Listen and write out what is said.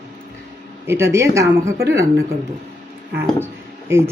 এটা দিয়ে গা মাখা করে রান্না করব। আর এই।